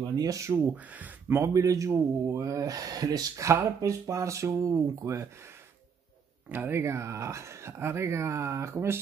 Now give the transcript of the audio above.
Scrivania su, mobile giù, le scarpe sparse ovunque. Ah, raga, come.